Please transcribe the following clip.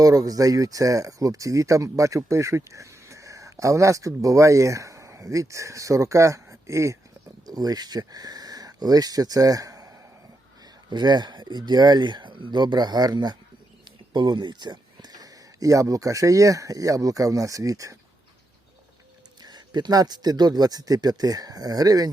40 здаються, хлопці вітам, бачу, пишуть. А в нас тут буває від 40 і вище. Вище це вже в ідеалі добра, гарна полуниця. Яблука ще є. Яблука у нас від 15 до 25 гривень.